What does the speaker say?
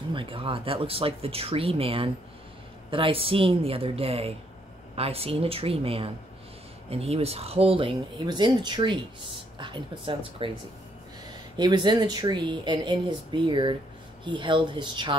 Oh my God, that looks like the tree man that I seen the other day. I seen a tree man, and he was in the trees. I know it sounds crazy. He was in the tree, and in his beard, he held his child.